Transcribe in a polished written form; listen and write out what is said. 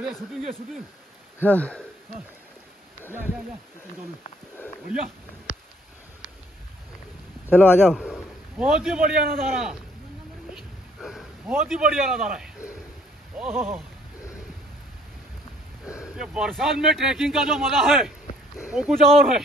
Shooting है, shooting. हाँ। या, शूटिंग चालू। बढ़िया। चलो आ जाओ। बहुत ही बढ़िया नजारा, बहुत ही बढ़िया नजारा है। ओहो, ये बरसात में ट्रैकिंग का जो मजा है वो कुछ और है।